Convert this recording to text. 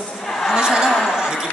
係咪唱得好好咧？